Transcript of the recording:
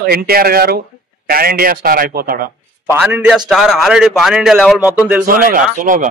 NTR గారు pan India star అయిపోతాడా? Pan India star already pan India level మొత్తం తెలుసు. సోలోగా.